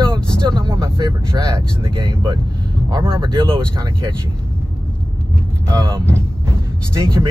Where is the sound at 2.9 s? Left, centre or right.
Centre.